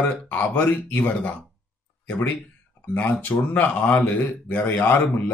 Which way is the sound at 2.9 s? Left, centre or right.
Left.